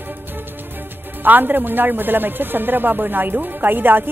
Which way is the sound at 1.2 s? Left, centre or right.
Right.